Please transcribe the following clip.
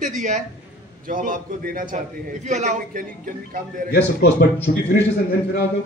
दिया है जो हम आपको देना चाहते हैं। If you allow. Can we come there? Yes, of course, but should we finish this and then फिर आ जाओ?